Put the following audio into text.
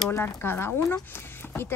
Dólar cada uno. Y